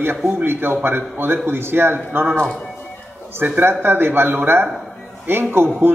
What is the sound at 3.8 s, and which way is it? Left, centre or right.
Speech, right.